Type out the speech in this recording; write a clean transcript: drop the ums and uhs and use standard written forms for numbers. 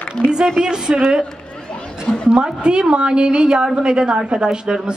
Bize bir sürü maddi manevi yardım eden arkadaşlarımız.